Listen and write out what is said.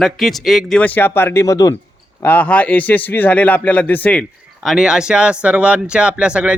नक्कीच एक दिवस या पारडीमधून हा यशस्वी झालेला आपल्याला दिसेल आणि अशा सर्वांच्या आपल्या सगळ्यांच्या.